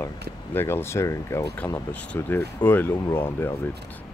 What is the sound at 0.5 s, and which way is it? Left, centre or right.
Speech, left.